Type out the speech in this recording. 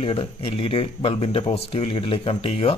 Lead LED ബൾബിന്റെ positive ലീഡിലേക്ക് connect ചെയ്യുക.